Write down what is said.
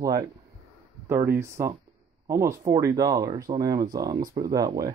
Like 30 something, almost $40 on Amazon. Let's put it that way.